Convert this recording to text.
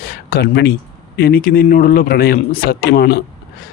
കൺമണി, എനിക്ക് നിന്നോടുള്ള പ്രണയം സത്യമാണ്.